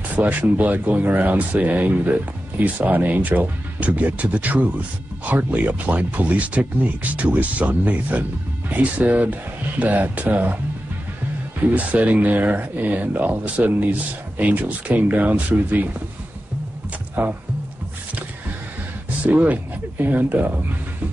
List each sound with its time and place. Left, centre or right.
0.1 s speech: right
11.7 s speech: right
17.1 s speech: right
19.2 s speech: right